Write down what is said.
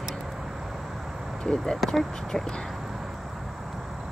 To the church tree.